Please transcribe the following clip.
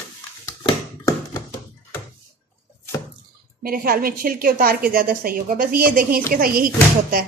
मेरे ख्याल में छिलके उतार के ज़्यादा सही होगा। बस ये देखें, इसके साथ यही कुछ होता है।